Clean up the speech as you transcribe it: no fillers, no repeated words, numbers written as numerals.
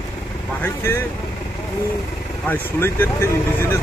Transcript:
Bahai khe o isolated khe indigenous.